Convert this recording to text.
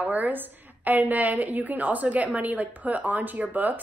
hours. And then you can also get money like put onto your books.